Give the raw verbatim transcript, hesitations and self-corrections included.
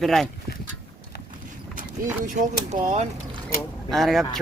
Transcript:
เป็นไร นี่ดูโช้คก่อน อ่านะครับ